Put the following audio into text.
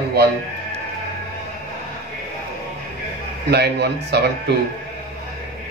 19172.